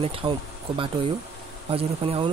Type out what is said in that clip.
ठाउँको बाटो यो। हजुरहरू पनि आउनु।